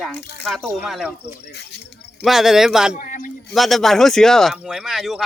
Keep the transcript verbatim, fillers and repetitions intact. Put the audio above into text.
อย่างค่าตู้มาแล้ว มาแต่ไหนบาท มาแต่บาทหัวเสือวะ ตามหวยมาอยู่ครับ.